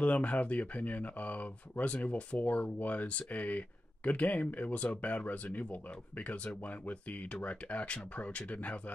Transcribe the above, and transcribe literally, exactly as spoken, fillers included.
Of them have the opinion of Resident Evil four was a good game. It was a bad Resident Evil, though, because it went with the direct action approach. It didn't have that.